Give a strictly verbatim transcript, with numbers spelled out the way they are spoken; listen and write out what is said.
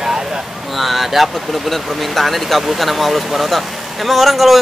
Nah, dapat benar-benar permintaannya dikabulkan sama Allah Subhanahu wa taala. Emang orang kalau